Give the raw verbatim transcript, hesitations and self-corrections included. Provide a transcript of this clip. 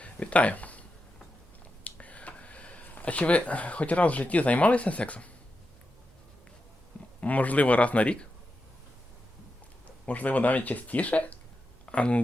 Вітаю. А чи ви хоч раз в житті займалися сексом? Можливо, раз на рік? Можливо, навіть частіше? А.